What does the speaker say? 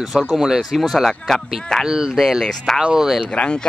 Sol, como le decimos a la capital del estado del Gran